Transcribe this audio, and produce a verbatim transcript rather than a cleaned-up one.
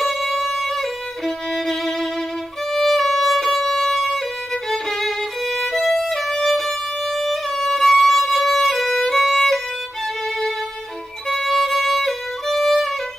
(no speech)